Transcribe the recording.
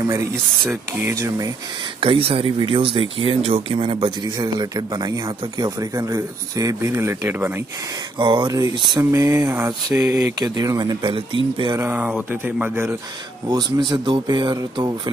मेरी इस केज में कई सारी वीडियोस देखी है जो कि मैंने बजरी से रिलेटेड बनाई, यहाँ तक कि अफ्रीकन से भी रिलेटेड बनाई। और इस समय आज से 1 या 1.5 महीने पहले 3 पेयर होते थे, मगर वो उसमें से 2 पेयर तो।